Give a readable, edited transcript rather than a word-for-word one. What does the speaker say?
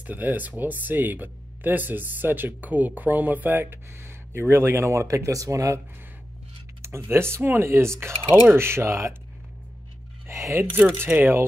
To this, we'll see, but this is such a cool chrome effect. You're really going to want to pick this one up. This one is Color Shot, Heads or Tails.